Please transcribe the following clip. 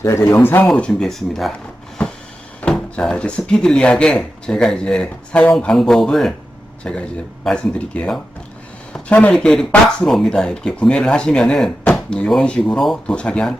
제가 이제 영상으로 준비했습니다. 자, 이제 스피들리하게 제가 이제 사용 방법을 제가 이제 말씀드릴게요. 처음에 이렇게 박스로 옵니다. 이렇게 구매를 하시면은 이런 식으로 도착이